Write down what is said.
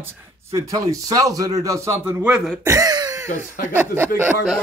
Until he sells it or does something with it, because I got this big cardboard.